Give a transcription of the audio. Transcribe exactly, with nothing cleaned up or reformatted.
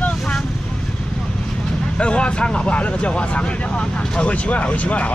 那个花仓好不好？那个叫花仓鱼。啊，回去啊，回去啊。